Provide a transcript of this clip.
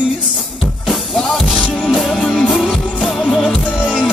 Watching every move on her face.